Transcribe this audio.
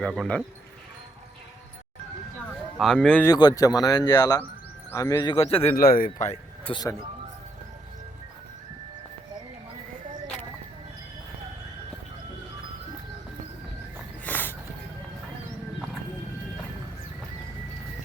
కాకుండా ఆ మ్యూజిక్ వచ్చే మనం ఏం చేయాలా? ఆ మ్యూజిక్ వచ్చే దీంట్లో పాయ్ తుస్సని.